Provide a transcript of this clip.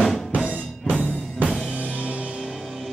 (no speech)